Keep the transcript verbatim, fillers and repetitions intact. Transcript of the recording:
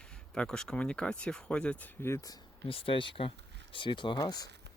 Також комунікації входять від містечка, світло, газ.